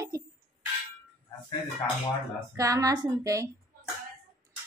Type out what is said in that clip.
आज काय ते काम वाढलं असं. काम असेल काही.